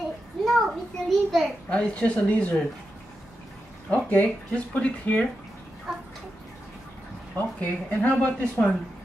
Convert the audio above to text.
No, it's a lizard. It's just a lizard. Okay, just put it here. Okay. Okay, and how about this one?